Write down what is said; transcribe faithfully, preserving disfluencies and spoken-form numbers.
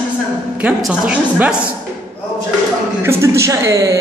سنة. كام؟ تسعتاشر بس؟ آه مش عارف. شفت انت شا...